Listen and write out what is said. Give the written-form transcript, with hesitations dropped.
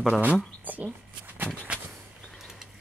Preparada, ¿no? Sí.